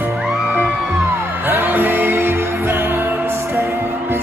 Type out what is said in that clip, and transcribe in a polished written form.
I made a vow to stay.